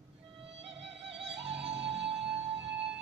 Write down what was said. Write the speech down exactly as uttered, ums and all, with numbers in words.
(no speech)